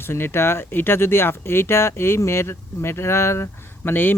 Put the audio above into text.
এটা যদি এইটা এই মেয়েটার মানে এই।